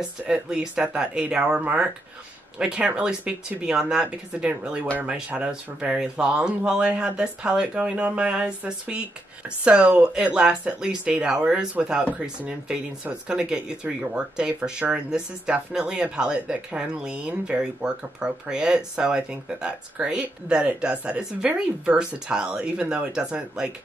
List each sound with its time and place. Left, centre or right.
0.3 s speech: centre
2.6 s speech: centre
12.0 s speech: right
12.4 s speech: centre